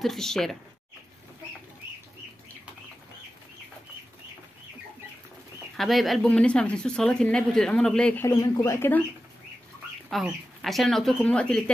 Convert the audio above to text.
في الشارع. حبايب قلب ام نسمه، ما تنسوش صلاة النبي وتدعمونا بلايك حلو منكم بقى كده اهو، عشان أنا قلت لكم من وقت للتاني.